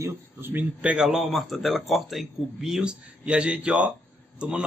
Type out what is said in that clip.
Os meninos pegam logo a mortadela, corta em cubinhos e a gente, ó, tomando.